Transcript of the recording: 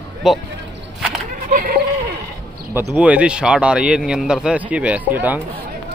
बदबू ऐसी शार्ट आ रही है इनके अंदर से, इसकी भैंस की टांग।